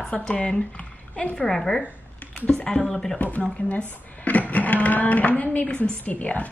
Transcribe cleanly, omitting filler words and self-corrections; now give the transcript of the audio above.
Slept in forever. Just add a little bit of oat milk in this. And then maybe some stevia.